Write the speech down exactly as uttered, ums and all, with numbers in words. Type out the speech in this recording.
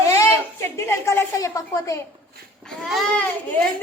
చెడ్డీలు వెనకాలేస్తా చెప్పకపోతే.